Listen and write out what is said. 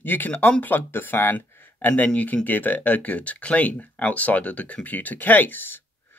You can unplug the fan and then you can give it a good clean outside of the computer case.